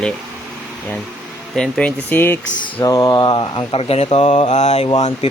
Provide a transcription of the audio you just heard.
Yan. 1026. So, ang karga nito ay 150.